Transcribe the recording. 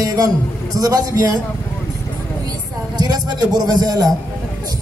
Ça se passe bien? Oui, ça va. Tu respectes le professeur là?